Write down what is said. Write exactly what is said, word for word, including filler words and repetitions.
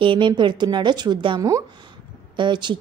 ఏమేం పెడుతున్నాడో చూద్దాము.